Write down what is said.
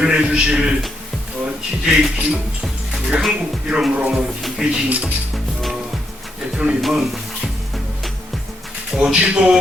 해주실 TJ 킴, 우리 한국 이름으로는 김태진 대표님은 고지도.